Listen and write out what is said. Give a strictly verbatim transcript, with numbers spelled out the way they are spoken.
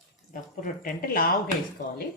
దప్పు రొట్టె అంటే లావుగా వేసుకోవాలి.